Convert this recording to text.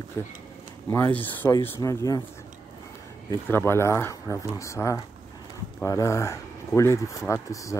Mas só isso não adianta. Tem que trabalhar para avançar, para colher de fato esses